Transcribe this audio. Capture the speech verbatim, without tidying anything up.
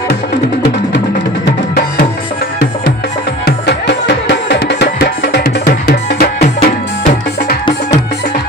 (no speech)